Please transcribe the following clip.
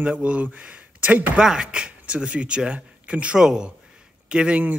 That will take back to the future control, giving